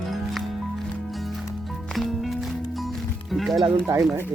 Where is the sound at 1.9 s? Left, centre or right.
Centre.